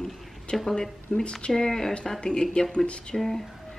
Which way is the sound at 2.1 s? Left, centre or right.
Left.